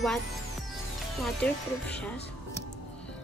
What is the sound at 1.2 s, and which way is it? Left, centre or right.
Speech, centre.